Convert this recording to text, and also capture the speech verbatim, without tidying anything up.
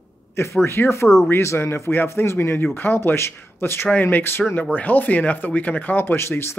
If we're here for a reason, if we have things we need to accomplish, let's try and make certain that we're healthy enough that we can accomplish these things.